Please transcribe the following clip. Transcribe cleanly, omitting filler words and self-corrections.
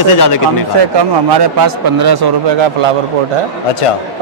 से ज़्यादा कितने का? कम से कम हमारे पास 1500 रुपये का फ्लावर पॉट है। अच्छा।